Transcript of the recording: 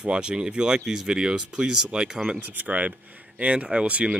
Watching. If you like these videos, please like, comment, and subscribe, and I will see you in the